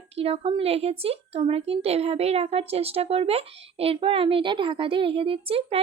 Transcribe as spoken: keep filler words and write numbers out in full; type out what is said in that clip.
কীরকম রেখেছি, তোমরা কিন্তু এভাবেই রাখার চেষ্টা করবে। এরপর আমি এটা ঢাকা দিয়ে রেখে দিচ্ছি প্রায়।